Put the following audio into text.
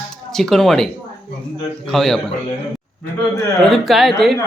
Chicken वडे खाऊया आपण. प्रदीप, काय आहे ते?